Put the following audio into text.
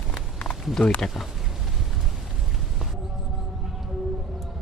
2 টাকা।